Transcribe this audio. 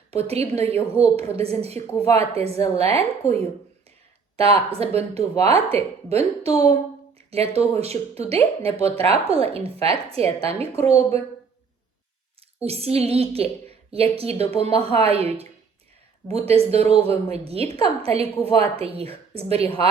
Потрібно його продезінфікувати зеленкою та забинтувати бинтом, для того, щоб туди не потрапила інфекція та мікроби. Усі ліки, які допомагають бути здоровими діткам та лікувати їх, зберігають.